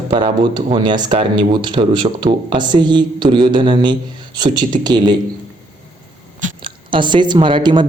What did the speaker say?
पराभूत होण्यास कारणीभूत ठरू शकतो, असेही दुर्योधनाने सूचित केले. असेच मराठीमध्ये.